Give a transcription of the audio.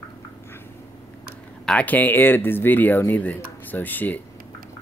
I can't edit this video neither, so shit.